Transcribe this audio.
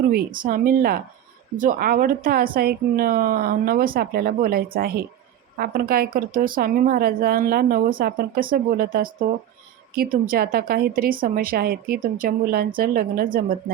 पूर्वी स्वामींना जो आवडता असा एक नवस आपल्याला बोलायचा आहे. आपण काय करतो, स्वामी महाराजांना नवस आपण कसं बोलत असतो की तुमच्या आता काहीतरी समस्या आहेत की तुमच्या मुलांचं लग्न जमत नाही.